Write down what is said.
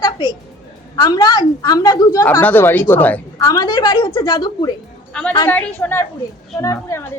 Fake. আমরা আমরা দুজন। আপনাদের বাড়ি কোথায়? আমাদের বাড়ি হচ্ছে যাদবপুরে। আমাদের বাড়ি সোনারপুরে, সোনারপুরে আমাদের।